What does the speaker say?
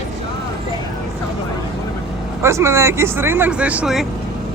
Ось ми на якийсь ринок зайшли.